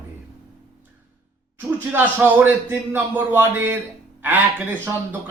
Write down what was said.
চুঁচুড়া শহরের 3 নম্বর ওয়ার্ডের এক রেশন দোকান।